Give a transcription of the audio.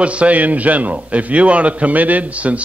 Would say in general, if you are a committed, sincere